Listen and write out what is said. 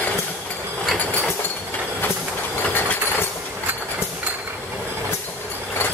(no speech)